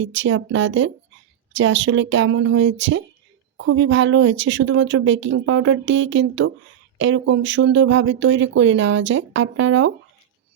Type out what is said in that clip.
দিচ্ছি আপনাদের যে আসলে কেমন হয়েছে। খুবই ভালো হয়েছে। শুধুমাত্র বেকিং পাউডার দিয়ে কিন্তু এরকম সুন্দরভাবে তৈরি করে নেওয়া যায়। আপনারাও।